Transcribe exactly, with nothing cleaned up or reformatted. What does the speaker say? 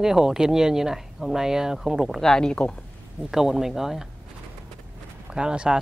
Cái hồ thiên nhiên như này, hôm nay không rủ được ai đi cùng, đi câu một mình thôi. Khá là xa.